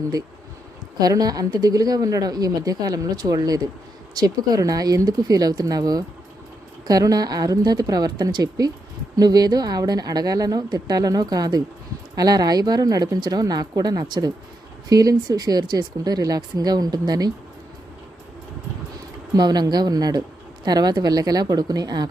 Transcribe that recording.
ఉంది. కరుణ అంత దిగులుగా ఉండడం ఈ మధ్యకాలంలో చూడలేదు. చెప్పు కరుణ, ఎందుకు ఫీల్ అవుతున్నావో? కరుణ అరుంధతి ప్రవర్తన చెప్పి, నువ్వేదో ఆవిడని అడగాలనో తిట్టాలనో కాదు, అలా రాయబారం నడిపించడం నాకు కూడా నచ్చదు. ఫీలింగ్స్ షేర్ చేసుకుంటే రిలాక్సింగ్గా ఉంటుందని. మౌనంగా ఉన్నాడు. తర్వాత వెల్లకిలా పడుకుని.